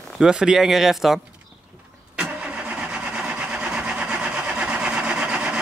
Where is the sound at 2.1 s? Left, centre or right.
Centre.